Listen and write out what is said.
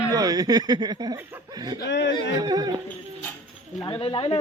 लागले लागले.